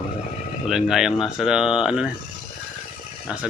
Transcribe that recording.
Ulan nga yung nasa ano na, nasa.